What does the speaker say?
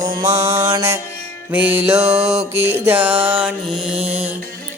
மான விலோகிதானி.